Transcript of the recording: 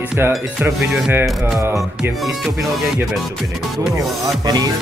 इसका इस तरफ भी जो है ये ईस्ट ओपन हो गया, ये वेस्ट ओपन है, यानी।